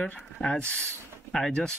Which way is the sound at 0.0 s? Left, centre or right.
Left.